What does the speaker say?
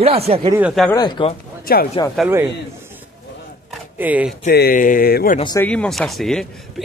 Gracias, querido, te agradezco. Chao, chao, hasta luego. Bueno, seguimos así, ¿eh?